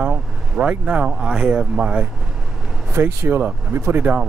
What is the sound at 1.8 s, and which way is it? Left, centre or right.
Speech, right.